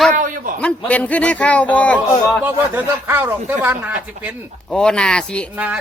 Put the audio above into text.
มันเป็นคือในข่าวบ่ บ่ถึงกับข่าวหรอก แต่ว่าน่าสิเป็น โอ้ น่าสิ น่า